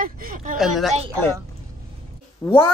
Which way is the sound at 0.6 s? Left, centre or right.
Centre.